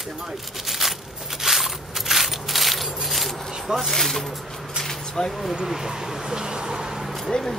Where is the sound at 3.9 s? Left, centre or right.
Centre.